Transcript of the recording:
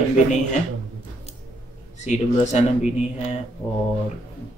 भी नहीं है, CWSNM भी नहीं है और।